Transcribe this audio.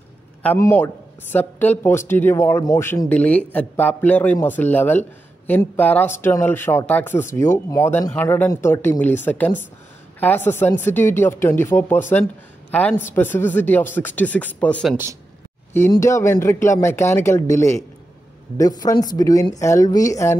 M mode, septal posterior wall motion delay at papillary muscle level in parasternal short axis view more than 130 milliseconds, has a sensitivity of 24% and specificity of 66%. Interventricular mechanical delay, difference between LV and